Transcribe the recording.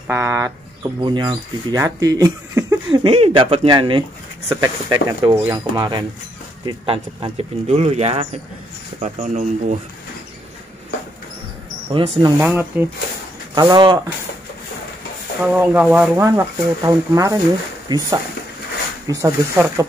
Tempat kebunnya Bibi Yati. Nih dapatnya nih setek-seteknya tuh yang kemarin ditancap-tancepin dulu ya, siapa tahu numbuh. Pokoknya seneng banget nih. Kalau nggak warungan waktu tahun kemarin nih bisa besar ke.